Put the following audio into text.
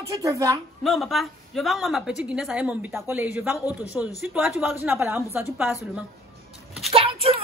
Tu te vends? Non, papa, je vends moi ma petite Guinness avec mon bitacole et je vends autre chose. Si toi, tu vois que tu n'as pas l'argent pour ça, tu passes seulement. Quand tu